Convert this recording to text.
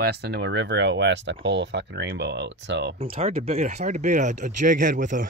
West into a river out west, I pull a fucking rainbow out. So it's hard to bait a jig head with a.